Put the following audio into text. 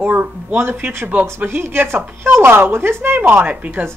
or one of the future books, but he gets a pillow with his name on it because